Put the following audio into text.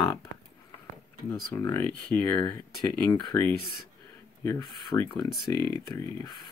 This one right here to increase your frequency. 3,